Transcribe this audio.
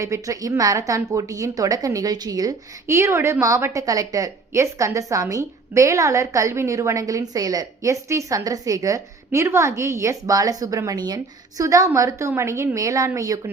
நடைபெற்ற இம்மாரத்தான் போட்டியின் தொடக்க நிகழ்ச்சியில் ஈரோடு மாவட்ட கலெக்டர் எஸ். கந்தசாமி, வேளாளர் கல்வி நிறுவனங்களின் செயலர் எஸ். டி. சந்திரசேகர், நிர்வாகி எஸ். பாலசுப்பிரமணியன், சுதா மருத்துவமனையின் மேலாண்மை இயக்குநர்.